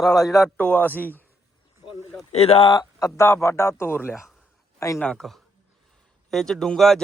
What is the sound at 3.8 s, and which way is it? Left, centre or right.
Speech, left.